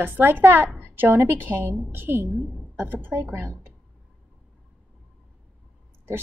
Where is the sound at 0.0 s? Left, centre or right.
Right.